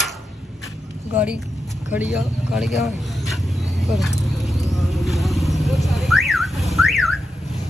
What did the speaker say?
गाड़ी खड़ी आ, खड़ गया पर।